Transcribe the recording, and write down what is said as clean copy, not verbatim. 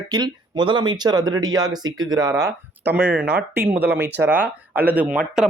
முதலமைச்சர் அதிரடியாக சிக்குகிறாரா? தமிழ்நாட்டின் முதலமைச்சரா அல்லது மற்ற